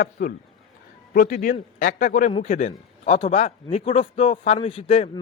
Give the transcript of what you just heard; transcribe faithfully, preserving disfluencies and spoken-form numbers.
Capsule প্রতিদিন একটা করে মুখে দেন অথবা নিকটস্থ ফার্মেসিতে।